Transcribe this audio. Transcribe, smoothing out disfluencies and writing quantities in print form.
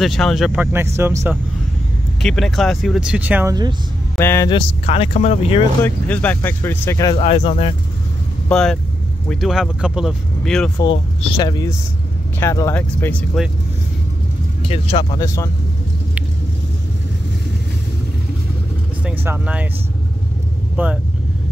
The Challenger parked next to him, so keeping it classy with the two Challengers. Man, just kind of coming over here real quick. His backpack's pretty sick. It has eyes on there. But we do have a couple of beautiful Chevys, Cadillacs, basically. Kids chop on this one. This thing sound nice, but